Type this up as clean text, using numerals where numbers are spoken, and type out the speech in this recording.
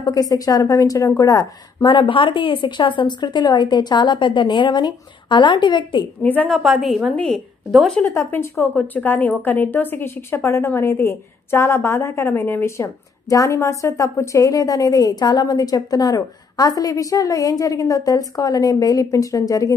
తప్పుకి శిక్ష అనుభవించడం కూడా మన భారతీయ శిక్షా సంస్కృతిలో అయితే చాలా పెద్ద నేరమని, అలాంటి వ్యక్తి నిజంగా 10 మంది దోషులు తప్పించుకోవచ్చు, కానీ ఒక నిర్దోషికి శిక్ష పడడం అనేది చాలా బాధాకరమైన విషయం. జానీ మాస్టర్ తప్పు చేయలేదనేది చాలా మంది చెప్తున్నారు. అసలు ఈ విషయంలో ఏం జరిగిందో తెలుసుకోవాలని బెయిల్ ఇప్పించడం జరిగింది.